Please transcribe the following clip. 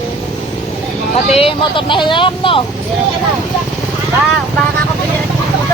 Pati motor na hiram, no? Baka ako.